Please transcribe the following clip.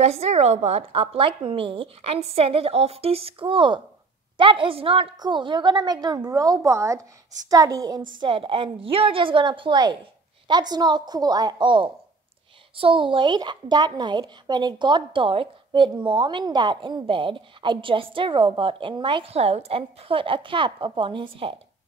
Dress the robot up like me and send it off to school. That is not cool. You're going to make the robot study instead and you're just going to play. That's not cool at all. So late that night, when it got dark, with Mom and Dad in bed, I dressed the robot in my clothes and put a cap upon his head.